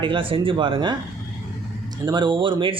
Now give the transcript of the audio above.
ப்ராக்டிக்கலாக செஞ்சு பாருங்கள். இந்த மாதிரி ஒவ்வொரு முயற்சி.